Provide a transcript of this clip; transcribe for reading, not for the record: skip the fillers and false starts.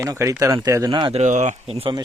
ಏನೋ ಕರೀತಾರಂತೆ ಅದನ್ನು, ಅದ್ರ ಇನ್ಫಾರ್ಮೇಶನ್.